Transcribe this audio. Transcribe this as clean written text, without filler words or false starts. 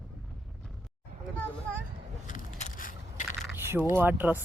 Show, ആ dress.